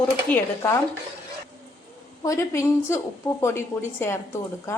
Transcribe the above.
കുറുക്കിയെടുക്കാം. ഒരു പിഞ്ച് ഉപ്പ് പൊടി കൂടി ചേർത്ത് കൊടുക്കാം.